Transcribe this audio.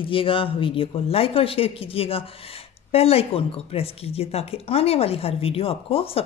कीजिएगा, वीडियो को लाइक और शेयर कीजिएगा, बेल आइकॉन को प्रेस कीजिए ताकि आने वाली हर वीडियो आपको सब।